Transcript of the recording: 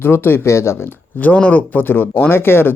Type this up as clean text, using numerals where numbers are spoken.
দ্রুতই পেয়ে যাবেন। যৌনরোগ প্রতিরোধ। অনেকের